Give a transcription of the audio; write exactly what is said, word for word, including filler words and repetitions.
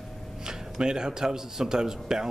Amanda, how tough is it sometimes balancing?